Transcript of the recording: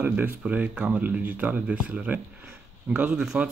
Despre camerele digitale DSLR. În cazul de față,